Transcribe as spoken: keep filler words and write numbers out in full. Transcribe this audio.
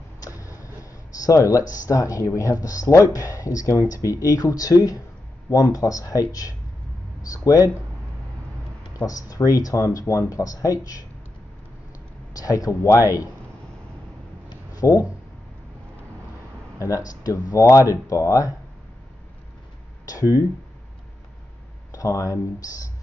So let's start here. We have the slope is going to be equal to one plus h squared plus three times one plus h, take away four, and that's divided by two times.